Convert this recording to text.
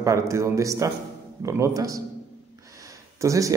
Parte donde está. ¿Lo notas? Entonces, si